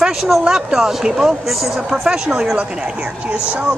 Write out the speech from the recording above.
Professional lapdog, people. This is a professional you're looking at here. She is so